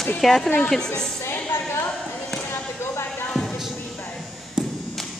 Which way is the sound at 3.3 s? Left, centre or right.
Centre.